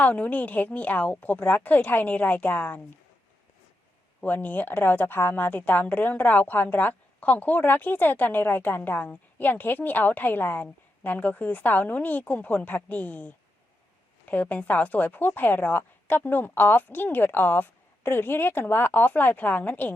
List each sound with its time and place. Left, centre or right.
0.0 s a woman's voice: left
4.2 s a woman's voice: left